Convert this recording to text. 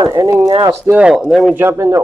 Ending now still. And then we jump into